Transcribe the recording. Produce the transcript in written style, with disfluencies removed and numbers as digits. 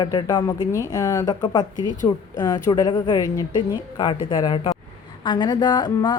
കേട്ടോ. നമുക്കിനി ഇതൊക്കെ പത്തിരി ചുടലൊക്കെ കഴിഞ്ഞിട്ട് ഇനി കാട്ടിത്തരാം കേട്ടോ. അങ്ങനെ ഇതാ ഉമ്മ.